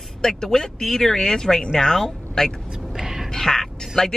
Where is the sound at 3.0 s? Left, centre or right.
Centre.